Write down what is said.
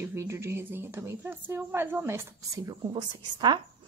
Vídeo de resenha também pra ser o mais honesta possível com vocês, tá?